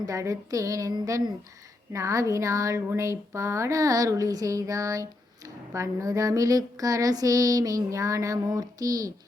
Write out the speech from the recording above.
தடுத்தேனெந்தன் நாவினால் உனைப் பாட அருளி செய்தாய். பண்ணுதமிழுக்கரசே மெய்ஞ்ஞான மூர்த்தி.